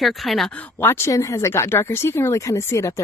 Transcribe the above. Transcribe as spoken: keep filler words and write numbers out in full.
Here kind of watching as it got darker, so you can really kind of see it up there.